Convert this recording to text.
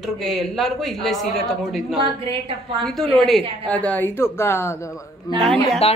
ಎಲ್ಲರಿಗೂ ಇಲ್ಲೇ ಸೀರೆ ತಗೊಂಡಿದ್ ನಾವು. ಗ್ರೇಟ್ ಅಪ್ಪ. ಇದು ನೋಡಿ, ಇದು.